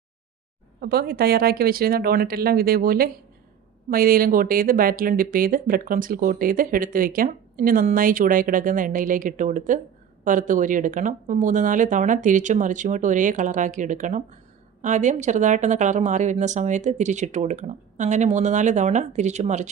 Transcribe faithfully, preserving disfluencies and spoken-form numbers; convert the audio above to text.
അപ്പോൾ ഈ തയ്യാറാക്കി വെച്ചിരുന്ന ഡോണറ്റെല്ലാം ഇതേപോലെ മൈദയിലും കോട്ട് ചെയ്ത് ബാറ്ററിലും ഡിപ്പ് ചെയ്ത് ബ്രെഡ് ക്രംസിൽ കോട്ട് ചെയ്ത് എടുത്ത് വയ്ക്കാം. ഇനി നന്നായി ചൂടായി കിടക്കുന്ന എണ്ണയിലേക്ക് ഇട്ട് കൊടുത്ത് വറുത്ത് കോരി എടുക്കണം. അപ്പോൾ മൂന്ന് നാല് തവണ തിരിച്ചും മറിച്ചുമിട്ട് ഒരേ കളറാക്കി എടുക്കണം. ആദ്യം ചെറുതായിട്ടൊന്ന് കളർ മാറി വരുന്ന സമയത്ത് തിരിച്ചിട്ട് കൊടുക്കണം. അങ്ങനെ മൂന്ന് നാല് തവണ തിരിച്ചും മറിച്ചും.